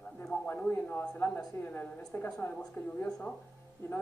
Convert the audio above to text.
De Wanganui en Nueva Zelanda, sí, en este caso en el bosque lluvioso, y no.